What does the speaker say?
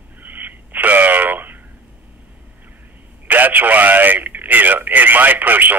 So that's why, you know, in my personal